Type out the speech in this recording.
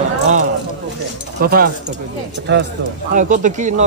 হ্যাঁ, তথাস্তু। তথাস্তু। হ্যাঁ, কত কি?